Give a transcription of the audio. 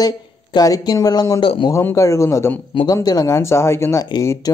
കരിക്കിൻ വെള്ളം കൊണ്ട് മുഖം കഴുകുന്നതും മുഖം തിളങ്ങാൻ സഹായിക്കുന്ന ഏറ്റവും